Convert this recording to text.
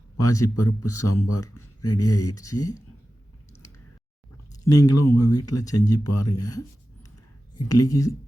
பாசிப்பருப்பு சாம்பார் ரெடி ஆயிடுச்சு. நீங்களும் உங்கள் வீட்டில் செஞ்சு பாருங்கள். இட்லிக்கு.